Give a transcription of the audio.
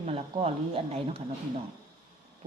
มะละกอหรืออันใดเนาะค่ะเนาะพี่น้อง